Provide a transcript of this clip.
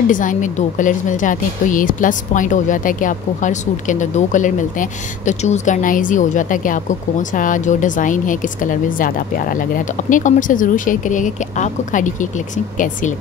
Design में दो colours मिल जाते हैं, तो ये प्लस पॉइंट हो जाता है कि आपको हर सूट के अंदर दो कलर मिलते हैं, तो चूज़ करना ईजी हो जाता है कि आपको कौन सा जो डिज़ाइन है किस कलर में ज़्यादा प्यारा लग रहा है। तो अपने कमेंट से ज़रूर शेयर करिएगा कि आपको खादी की कलेक्शन कैसी लगी।